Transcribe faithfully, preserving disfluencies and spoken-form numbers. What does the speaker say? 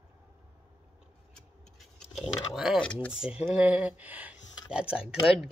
King of Wands. That's a good